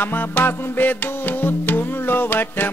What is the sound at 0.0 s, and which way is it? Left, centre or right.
Music, left.